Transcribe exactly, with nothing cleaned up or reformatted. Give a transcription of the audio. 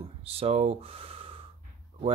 So